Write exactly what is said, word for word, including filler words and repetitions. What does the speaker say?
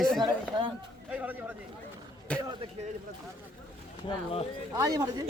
আজ।